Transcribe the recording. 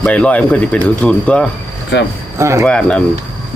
ใบร้อยมันก็สิเป็น00ตัว ครับ แต่ว่านั่น